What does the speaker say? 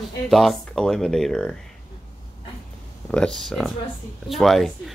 Dock eliminator. That's It's rusty. That's why.